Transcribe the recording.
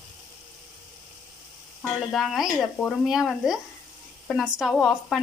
அவ்வளோதாங்க. இதை பொறுமையாக வந்து இப்போ நான் ஸ்டவ் ஆஃப் பண்ணி.